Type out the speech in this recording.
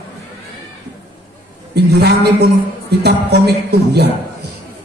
Pinggiranipun kitab komik Tughyan.